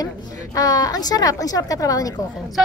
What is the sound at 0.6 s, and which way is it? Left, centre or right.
Speech, left.